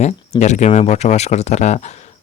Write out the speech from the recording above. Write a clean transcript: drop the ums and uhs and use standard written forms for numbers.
যারা গ্রামে বসবাস করে তারা।